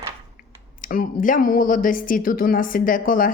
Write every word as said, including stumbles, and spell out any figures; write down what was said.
Для молодості тут у нас іде колаген.